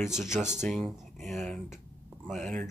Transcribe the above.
It's adjusting and my energy.